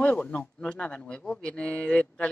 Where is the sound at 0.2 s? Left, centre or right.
Centre.